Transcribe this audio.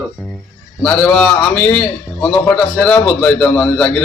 না রে বা, আমি অনো কয়টা চেরা বদলাইতাম, মানে জাগির।